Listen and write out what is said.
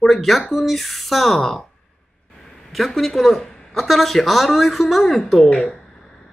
これ逆にさ、逆にこの新しい RF マウント。